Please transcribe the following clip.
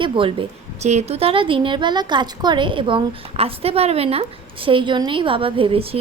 বলবে। যেহেতু তারা দিনের বেলা কাজ করে এবং আসতে পারবে না, সেই জন্যই বাবা ভেবেছিল।